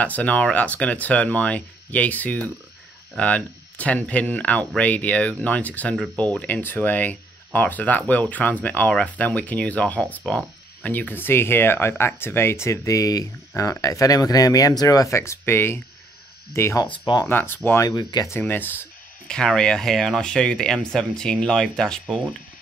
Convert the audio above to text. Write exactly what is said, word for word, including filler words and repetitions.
That's an R. That's gonna turn my Yaesu uh, ten pin out radio nine six hundred board into a R F. So that will transmit R F. Then we can use our hotspot. And you can see here I've activated the, uh, if anyone can hear me, M zero F X B, the hotspot. That's why we're getting this carrier here. And I'll show you the M seventeen live dashboard.